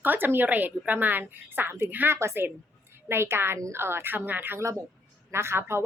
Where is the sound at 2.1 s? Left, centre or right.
Right.